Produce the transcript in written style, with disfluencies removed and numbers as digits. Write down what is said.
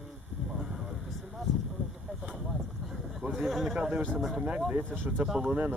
Коли з Ягільника дивишся на Хом'як, здається, що це полонина.